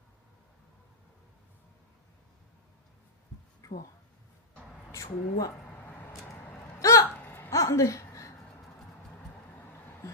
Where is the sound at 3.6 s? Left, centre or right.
Left.